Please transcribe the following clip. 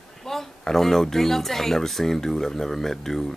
Well, I don't know dude. I've never seen dude. I've never met dude.